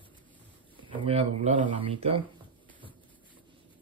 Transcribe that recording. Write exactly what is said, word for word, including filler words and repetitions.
Lo voy a doblar a la mitad.